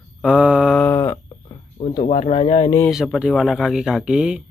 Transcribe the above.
Untuk warnanya ini seperti warna kaki-kaki.